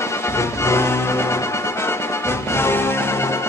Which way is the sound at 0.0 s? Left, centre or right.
Left.